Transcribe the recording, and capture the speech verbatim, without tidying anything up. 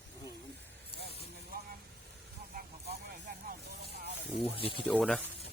อู้นี่พีโอนะ